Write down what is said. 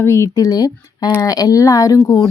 വീട്ടിൽ എല്ലാവരും കൂടി.